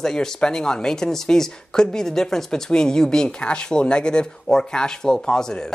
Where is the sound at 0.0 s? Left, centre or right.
Centre.